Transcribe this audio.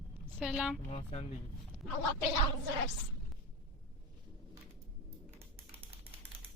Selam. Aman sen de git. Allah belanızı versin.